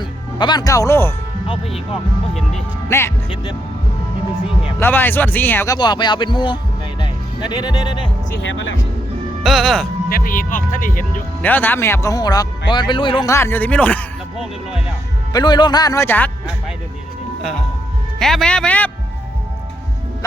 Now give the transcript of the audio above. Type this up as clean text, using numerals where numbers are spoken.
ประมาณ9 โล เอาไปอีกออกก็เห็นดิ แน่ เห็นเด้อเห็นแต่สีแหบ ระบายส่วนสีแหบก็บอกไปเอาเป็นหมู ได้ได้เด้เด้เด้เด้สีแหบมาแล้ว เออเออ แต่ไปอีกออกท่านได้เห็นอยู่ เดี๋ยวถามแหบก็หูดอกบอกมันไปลุยลงท่านอยู่ที่ไม่ลง ลำโพงเรียบร้อยแล้ว ไปลุยลงท่านว่าจัก ไปเดี๋ยวนี้เดี๋ยวนี้ เออแหบแหบแหบ